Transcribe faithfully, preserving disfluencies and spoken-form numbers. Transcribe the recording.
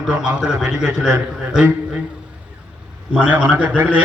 মাথা থেকে বেরিয়ে গেছিলেন। এই মানে ওনাকে দেখলে।